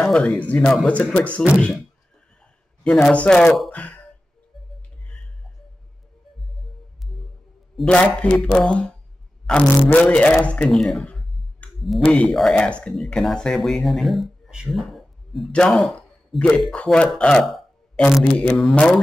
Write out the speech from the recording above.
Realities, you know, what's a quick solution? You know, so black people, I'm really asking you, we are asking you, can I say we, honey? Yeah, sure. Don't get caught up in the emotion.